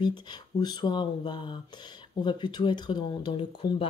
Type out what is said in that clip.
Ou soit on va plutôt être dans le combat.